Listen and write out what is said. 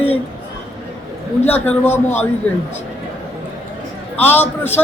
પૂજા કરવામાં આવી રહી છે. આ પ્રસંગ.